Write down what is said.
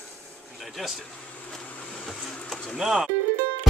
And digest it. So now.